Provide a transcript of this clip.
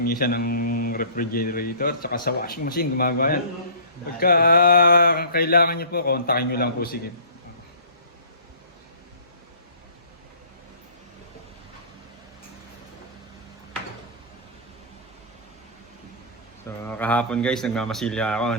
Siya ng refrigerator, tsaka sa washing machine, gumagawa yan. Pagka kailangan niyo po, kontakin niyo lang po sige. So, kahapon guys, nagmamasilya ako.